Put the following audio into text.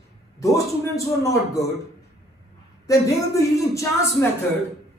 Those students who are not good, then they will be using chance method.